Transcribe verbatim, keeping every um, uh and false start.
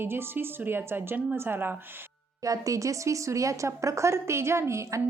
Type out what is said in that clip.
तेजस्वी सूर्याचा जन्म झाला. या तेजस्वी सूर्याच्या प्रखर तेजाने.